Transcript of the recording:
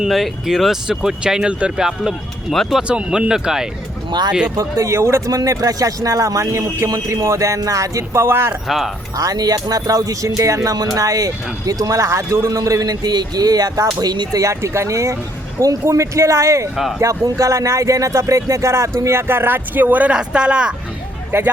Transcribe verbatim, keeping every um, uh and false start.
म्हणणं आहे की रहस्य खोज चॅनलतर्फे आपलं महत्त्वाचं म्हणणं काय? माझं फक्त एवढंच म्हणणं आहे प्रशासनाला, मान्य मुख्यमंत्री महोदयांना, अजित पवार हा आणि एकनाथरावजी शिंदे यांना म्हणणं आहे की तुम्हाला हात जोडून नम्र विनंती आहे की एका बहिणीचं या ठिकाणी कुंकू मिटलेलं आहे, हा. त्या कुंकाला न्याय देण्याचा प्रयत्न करा. तुम्ही एका राजकीय वरद हस्ताला त्याच्या.